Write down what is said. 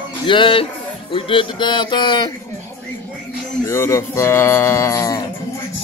Yay, we did the damn thing. Beautiful.